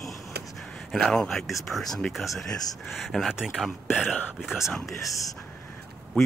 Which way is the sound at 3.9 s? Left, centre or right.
Left.